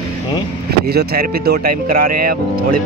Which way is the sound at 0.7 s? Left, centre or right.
Right.